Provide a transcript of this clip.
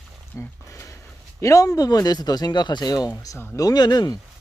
이런 부분에 대해서 더 생각하세요. 그래서 농연은.